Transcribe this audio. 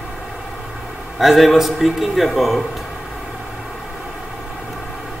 As I was speaking about